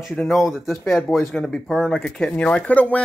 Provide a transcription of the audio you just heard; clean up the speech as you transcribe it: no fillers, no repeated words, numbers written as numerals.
You to know that this bad boy is going to be purring like a kitten. You know, I could have went